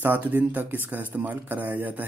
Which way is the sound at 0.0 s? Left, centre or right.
Right.